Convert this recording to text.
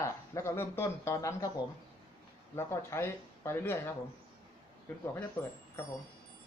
แล้วก็เริ่มต้นตอนนั้นครับผม แล้วก็ใช้ไปเรื่อยๆครับผม จนกว่าเขาจะเปิดครับผม